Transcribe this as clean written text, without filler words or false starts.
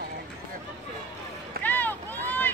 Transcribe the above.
Go, boys!